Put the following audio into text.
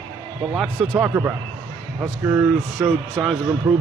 But lots to talk about. Huskers showed signs of improvement.